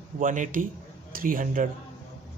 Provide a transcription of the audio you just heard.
180, 300.